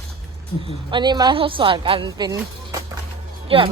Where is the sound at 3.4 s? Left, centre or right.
Centre.